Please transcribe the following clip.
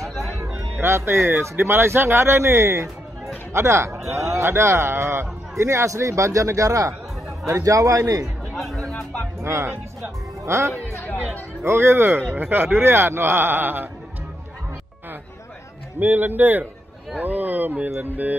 Gratis. Di Malaysia nggak ada ini. Ada? Ada. Ini asli Banjarnegara. Dari Jawa ini. Nah. Hah? Oh gitu. Durian. Wah. Mie lendir. Oh, mie lendir.